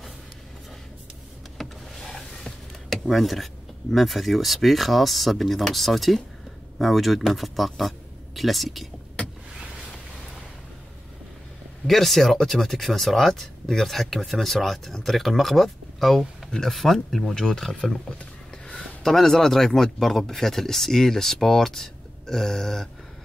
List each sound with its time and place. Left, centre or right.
1.6 s power windows: centre
2.1 s a sound: centre
3.1 s speech: centre
11.9 s a man's voice: centre